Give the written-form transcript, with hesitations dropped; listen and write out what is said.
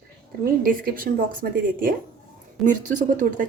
तर मी डिस्क्रिप्शन बॉक्समध्ये देते आहे. मिरचूसोबत उडदाची.